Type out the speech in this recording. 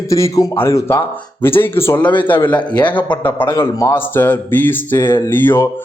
3க்கும் அனிருத் தான். விஜய்க்கு சொல்லவே தேவையில்லை, ஏகப்பட்ட படங்கள், மாஸ்டர், பீஸ்ட், லியோ.